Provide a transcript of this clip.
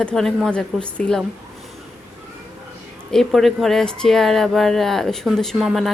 সাথে অনেক মজা করছিলাম। এরপরে ঘরে আসছি আর আবার সন্ধ্যার সময় আমার।